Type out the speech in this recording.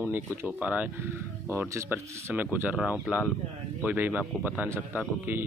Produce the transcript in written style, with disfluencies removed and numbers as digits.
नहीं कुछ हो पा रहा है। और जिस परिस्थिति से मैं गुजर रहा हूँ फ़िलहाल कोई भी मैं आपको बता नहीं सकता, क्योंकि।